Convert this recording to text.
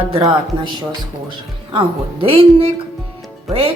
Квадрат на що схожий? А годинник,